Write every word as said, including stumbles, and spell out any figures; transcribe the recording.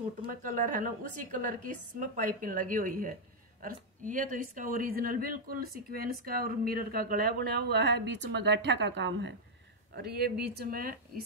Suit में colour है ना, उसी कलर की इसमें पाइपिंग लगी हुई है। और ये तो इसका ओरिजिनल बिल्कुल सीक्वेंस का और मिरर का गला बना हुआ है, बीच में गाठा का काम है। और ये बीच में इस।